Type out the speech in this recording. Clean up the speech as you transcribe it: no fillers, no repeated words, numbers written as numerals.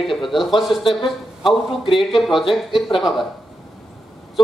A project. The first step is how to create a project in Primavera. So